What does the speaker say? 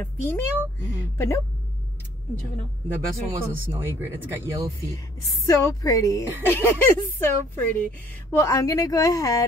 A female, but nope. Juvenile. The best one was a snow egret. It's got yellow feet. So pretty. So pretty. Well, I'm gonna go ahead.